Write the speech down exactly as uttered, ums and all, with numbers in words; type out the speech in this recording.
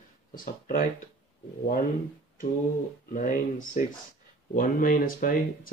So subtract one two nine six, one minus five.